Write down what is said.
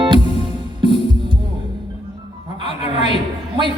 เอาอะไรไม่